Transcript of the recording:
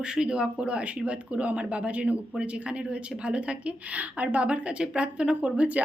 অবশ্যই দোয়া করো, আশীর্বাদ করো আমার বাবা যেন উপরে যেখানে রয়েছে ভালো থাকে। আর বাবার কাছে প্রার্থনা করবো যে।